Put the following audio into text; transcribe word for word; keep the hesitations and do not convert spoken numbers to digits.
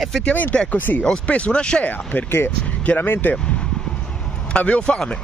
Effettivamente è così, ho speso una cea perché chiaramente avevo fame.